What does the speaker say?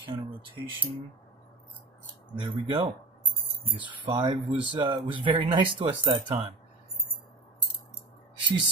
Counterrotation. There we go. I guess 5 was very nice to us that time. She's